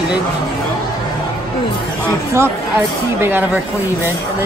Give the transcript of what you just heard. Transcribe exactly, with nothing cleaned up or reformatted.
She took a tea bag out of her cleavage and then.